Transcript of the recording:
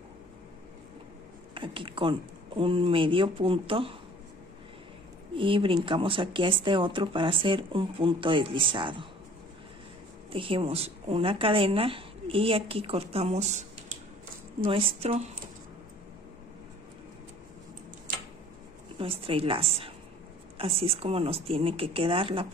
Aquí con un medio punto y brincamos aquí a este otro para hacer un punto deslizado. Tejemos una cadena y aquí cortamos nuestra hilaza. Así es como nos tiene que quedar la